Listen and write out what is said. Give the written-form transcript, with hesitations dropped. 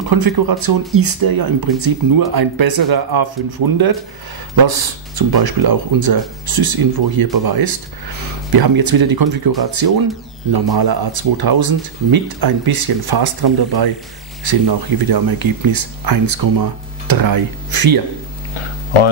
Konfiguration ist er ja im Prinzip nur ein besserer A500, was zum Beispiel auch unser Sysinfo hier beweist. Wir haben jetzt wieder die Konfiguration, normaler A2000 mit ein bisschen FastRAM dabei, sind auch hier wieder am Ergebnis 1,34.